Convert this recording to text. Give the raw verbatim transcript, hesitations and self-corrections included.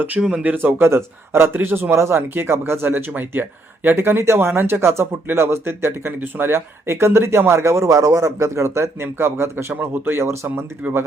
लक्ष्मी मंदिर चौकातच रात्रीच्या सुमारास आणखी एक अपघात झाल्याची माहिती आहे. या ठिकाणी त्या वाहनांच्या काचा फुटलेल्या अवस्थेत त्या ठिकाणी दिसून आल्या. एकंदरीत या मार्गावर वारंवार अपघात घडतायत. नेमका अपघात कशामुळे होतो यावर संबंधित विभागाने.